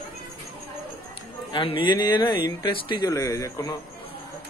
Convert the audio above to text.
এখন নিজে নিজে না ইন্টারেস্টই চলে গেছে কোনো।